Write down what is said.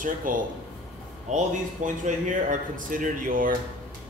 Circle, all these points right here are considered your